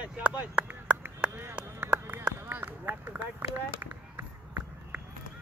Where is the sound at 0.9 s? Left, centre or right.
Right.